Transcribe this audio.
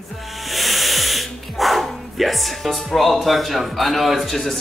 Yes. So sprawl tuck jump. I know it's just a